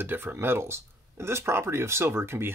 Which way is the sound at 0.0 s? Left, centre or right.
Right.